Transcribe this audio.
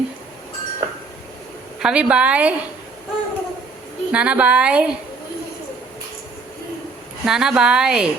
హవి bye. Nana bye. Nana bye.